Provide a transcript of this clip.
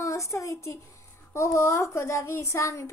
Ostaviti ovo oko da vi sami.